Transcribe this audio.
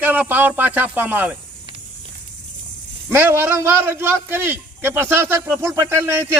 Power પાછા આપવામાં આવે. મેં વારંવાર રજૂઆત કરી કે પ્રશાસક પ્રફુલ પટેલને અહીંથી.